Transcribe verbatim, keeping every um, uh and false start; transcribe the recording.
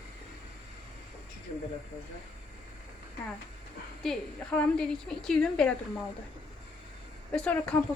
İki gün belə duracaq. Hə. De, xalamın dediyi kimi iki gün belə durmalıdır. Və sonra kompot.